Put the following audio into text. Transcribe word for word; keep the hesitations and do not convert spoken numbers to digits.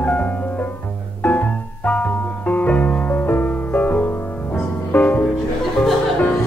(no speech)